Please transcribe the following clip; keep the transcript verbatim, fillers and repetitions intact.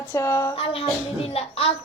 আছো? আলহামদুলিল্লাহ।